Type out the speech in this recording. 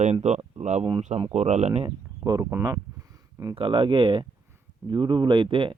లాభం సమకూరాలని కోరుకున్నాం. ఇంకా అలాగే యూట్యూబ్లో అయితే.